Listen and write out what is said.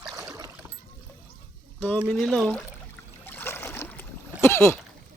Dami nila oh.